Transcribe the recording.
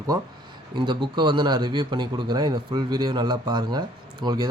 இருக்கும். இந்த புக்கை வந்து நான் ரிவ்யூ பண்ணி கொடுக்குறேன். இந்த ஃபுல் வீடியோ நல்லா பாருங்கள். உங்களுக்கு.